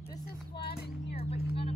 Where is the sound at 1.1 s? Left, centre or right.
Centre.